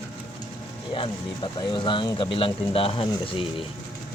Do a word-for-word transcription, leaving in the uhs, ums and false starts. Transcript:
Yan, lipat tayo sa kabilang tindahan kasi.